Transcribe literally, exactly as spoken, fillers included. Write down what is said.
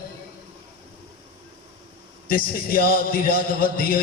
ते सज्जाद दी रात वधी।